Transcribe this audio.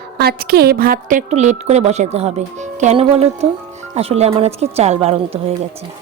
আজকে ভাতটা একটু লেট করে বসাতে হবে, কেন বলো তো? আসলে আমার আজকে চাল বাড়ন্ত হয়ে গেছে।